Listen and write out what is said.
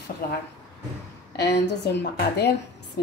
الفران. ندوزو المقادير. بسم.